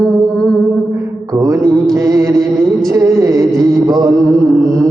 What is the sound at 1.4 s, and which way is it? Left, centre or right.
Music, right.